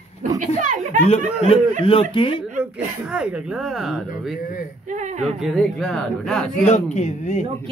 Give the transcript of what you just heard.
Lo que salga. ¿Lo qué? Lo que salga, claro, ¿viste? Lo que dé, claro. Nada, sí, lo que dé.